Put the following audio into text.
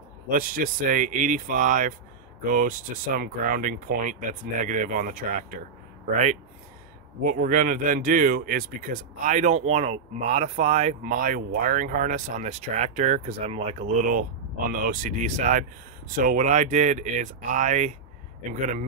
Let's just say 85 goes to some grounding point that's negative on the tractor, right? What we're gonna then do is, because I don't want to modify my wiring harness on this tractor because I'm like a little on the OCD side. So what I did is I am gonna